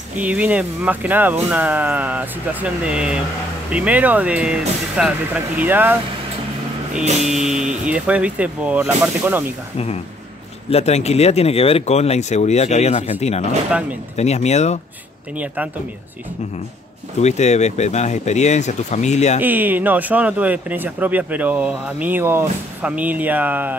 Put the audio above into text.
Y vine más que nada por una situación de, primero, de tranquilidad y después, viste, por la parte económica. La tranquilidad tiene que ver con la inseguridad que había en Argentina, ¿no? Totalmente. ¿Tenías miedo? Tenía tanto miedo, sí. ¿Tuviste malas experiencias, tu familia? Y no, yo no tuve experiencias propias, pero amigos, familia.